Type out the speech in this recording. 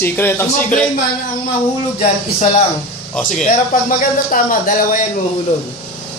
Secret. Ang secret. Sumablay man, ang mahulog dyan, isa lang. Oh, sige. Pero pag maganda tama, dalawa yan mahulog.